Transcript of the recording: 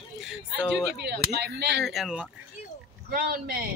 So I do get beat up by men. In line. Grown men.